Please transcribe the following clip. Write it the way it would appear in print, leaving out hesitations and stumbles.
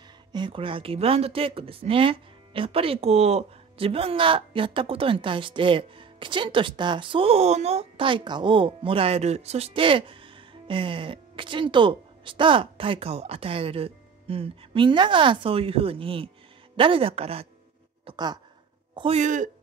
これはギブアンドテイクですね。やっぱりこう自分がやったことに対してきちんとした相応の対価をもらえる。そして、きちんとした対価を与える。みんながそういうふうに誰だからとか、こういう。